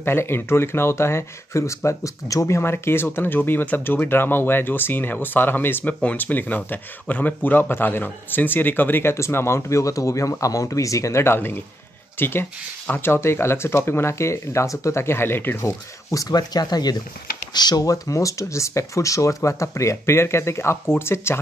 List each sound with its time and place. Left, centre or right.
0.0 s speech: left
1.9 s speech: left
9.1 s speech: left
11.2 s speech: left
15.6 s speech: left